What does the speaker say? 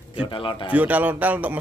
Diotel-otel. Diotel-otel untuk.